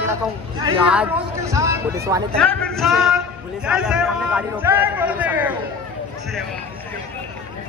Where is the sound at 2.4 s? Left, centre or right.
Centre.